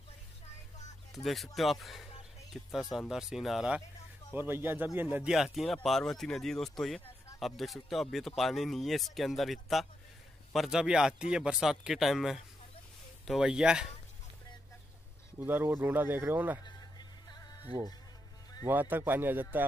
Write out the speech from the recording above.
तो देख सकते हो आप कितना शानदार सीन आ रहा है। और भैया जब ये नदी आती है ना, पार्वती नदी दोस्तों, ये आप देख सकते हो, अब ये तो पानी नहीं है इसके अंदर इतना, पर जब ये आती है बरसात के टाइम में तो भैया उधर वो ढूंढा देख रहे हो ना, वो वहाँ तक पानी आ जाता है।